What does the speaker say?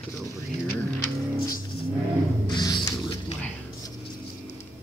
Put over here. Rip my.